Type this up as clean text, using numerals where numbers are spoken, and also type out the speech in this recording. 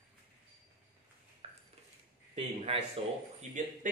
Tìm hai số khi biết tích.